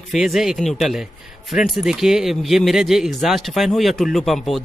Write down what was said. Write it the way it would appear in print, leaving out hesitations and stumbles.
Phase है, एक neutral है। फ्रेंड्स देखिए, ये मेरे जो एग्जॉस्ट फैन हो या टुल्लू पंप हो,